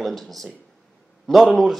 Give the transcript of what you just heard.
intimacy. Not in order